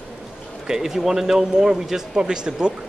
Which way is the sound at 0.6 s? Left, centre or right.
Centre.